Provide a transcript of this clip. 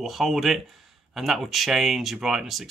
Or hold it, and that will change your brightness,